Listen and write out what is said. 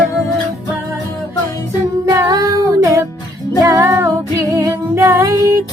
จะหนาวเหน็บหนาวเพียงใด